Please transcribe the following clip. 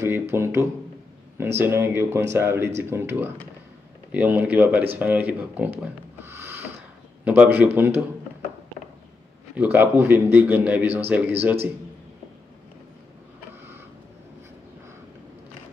Jwe punto. Moun Sendomeng yo konn sa vle di punto a. Yon moun ki pa pale espanyòl ki pap konprann. Nou pap jwe punto. Yo ka pwouve m de grenn nan epi son sèl ki sòti.